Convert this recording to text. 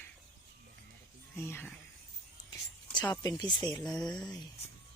นี่ค่ะ ชอบเป็นพิเศษเลย